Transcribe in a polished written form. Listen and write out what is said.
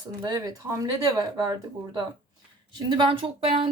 Evet, hamle de verdi burada. Şimdi ben çok beğendim.